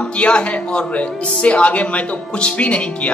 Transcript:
किया है और इससे आगे मैं तो कुछ भी नहीं किया।